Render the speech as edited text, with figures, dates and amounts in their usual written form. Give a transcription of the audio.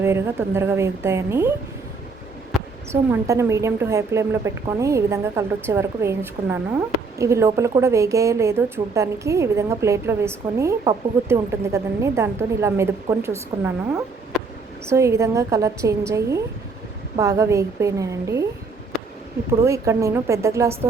వేరుగా తొందరగా వేగుతాయని. సో మంటను medium to high ఫ్లేమ్లో పెట్టుకొని ఈ విధంగా కలర్ వచ్చే వరకు వేయించుకున్నాను. ఇవి లోపల కూడా వేగాయో లేదో చూడటానికి ఈ విధంగా ప్లేట్లో వేసుకొని పప్పు గుత్తి ఉంటుంది కదండి, దాంతో ఇలా మెదుపుకొని చూసుకున్నాను. సో ఈ విధంగా కలర్ చేంజ్ అయ్యి బాగా వేగిపోయినాయండి. ఇప్పుడు ఇక్కడ నేను పెద్ద గ్లాస్తో